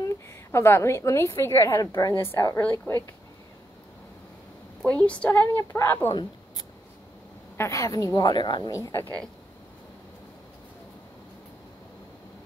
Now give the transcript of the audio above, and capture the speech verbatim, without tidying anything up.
Hold on, let me, let me figure out how to burn this out really quick. Boy, you still having a problem. I don't have any water on me. Okay.